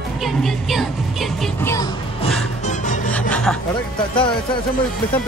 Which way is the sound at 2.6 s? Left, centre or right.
Left.